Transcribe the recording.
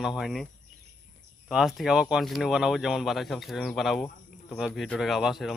হয়নি। তো আজ থেকে আবার কন্টিনিউ বানাবো, যেমন বানাইছিলাম সেরকমই বানাবো। তোমরা ভিডিওটাকে আবার সেরকম।